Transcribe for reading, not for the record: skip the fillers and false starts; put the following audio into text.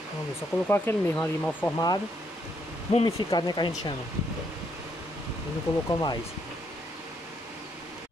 Vamos ver, só colocou aquele mesmo ali mal formado. Mumificado, né, que a gente chama. Ele não colocou mais.